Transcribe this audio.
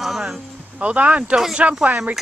Hold on. Hold on. Don't jump while I'm recording.